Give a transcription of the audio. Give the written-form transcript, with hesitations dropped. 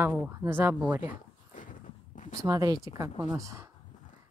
На заборе. Посмотрите, как у нас.